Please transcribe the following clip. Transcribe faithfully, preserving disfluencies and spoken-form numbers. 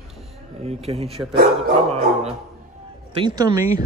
E que a gente tinha pegado com a mala, né? Tem também.